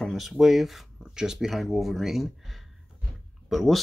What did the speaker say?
From this wave, just behind Wolverine. But we'll